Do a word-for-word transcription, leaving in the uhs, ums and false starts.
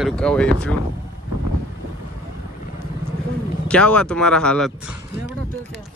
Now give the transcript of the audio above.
रुका हुआ ये फ्यूल। क्या हुआ तुम्हारा हालत?